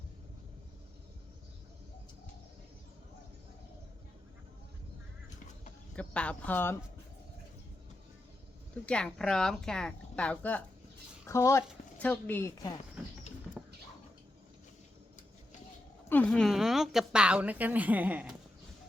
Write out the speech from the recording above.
กระเป๋าพร้อม ทุกอย่างพร้อมค่ะ กระเป๋าก็โคตรโชคดีค่ะ อือหือกระเป๋านะคะเนี่ย